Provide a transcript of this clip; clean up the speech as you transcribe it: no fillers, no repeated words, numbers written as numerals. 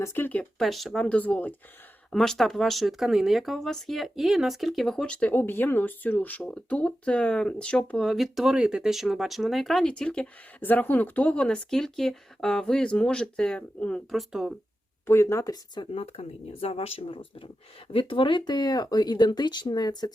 Наскільки, перше, вам дозволить масштаб вашої тканини, яка у вас є, і наскільки ви хочете об'ємну ось цю рюшу. Тут, щоб відтворити те, що ми бачимо на екрані, тільки за рахунок того, наскільки ви зможете просто поєднати все це на тканині за вашими розмірами. Відтворити ідентичне це.